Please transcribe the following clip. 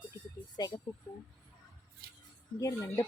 குட்டி குட்டி சிகப்பு பூ. இங்கே இந்த.